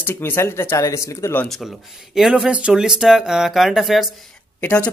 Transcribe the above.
Missile, এটা China recently কিন্তু launch করলো। এ হলো ফ্রেন্ডস 40টা কারেন্ট অ্যাফেয়ার্স। এটা হচ্ছে।